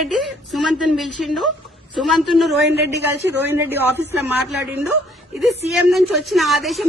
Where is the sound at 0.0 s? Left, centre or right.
Centre.